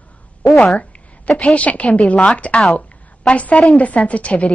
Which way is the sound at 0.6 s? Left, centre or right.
Left.